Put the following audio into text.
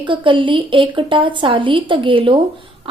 कल्ली एकटा चालीत गेलो.